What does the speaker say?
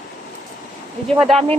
Medyo madami.